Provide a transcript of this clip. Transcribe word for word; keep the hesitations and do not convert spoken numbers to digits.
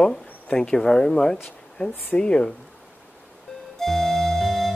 Thank you very much and see you!